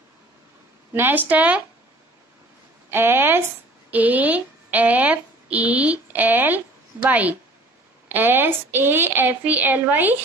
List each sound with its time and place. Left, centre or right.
0.9 s a woman's voice: right
2.9 s a woman's voice: right